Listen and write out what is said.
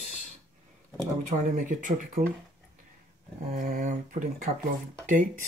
I'm trying to make it tropical. Putting a couple of dates.